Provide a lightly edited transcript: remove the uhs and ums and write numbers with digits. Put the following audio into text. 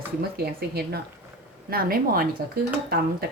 สิมาแกงใส่เห็ดเนาะ น้ำในหม้อนี่ก็คือเฮาตำตะ